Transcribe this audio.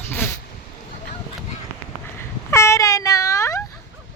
Hi Raina.